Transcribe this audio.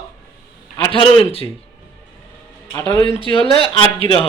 18 ইঞ্চি। 18 ইঞ্চি হলে 8 গিরা হবে।